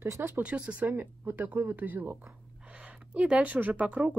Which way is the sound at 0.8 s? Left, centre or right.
Right.